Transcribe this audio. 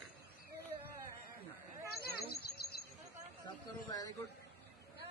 सब करो, very good.